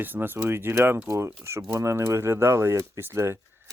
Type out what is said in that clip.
На свою ділянку, щоб вона не виглядала як після.